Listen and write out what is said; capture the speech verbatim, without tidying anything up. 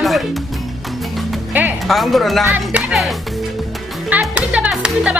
Eh. Angoro na. Atebe. Apita basita.